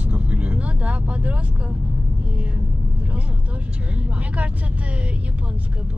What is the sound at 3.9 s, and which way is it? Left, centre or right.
Speech, right.